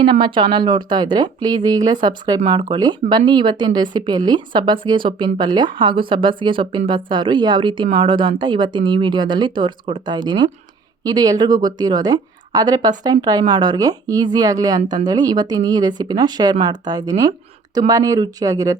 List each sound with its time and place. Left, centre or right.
0.0 s speech: centre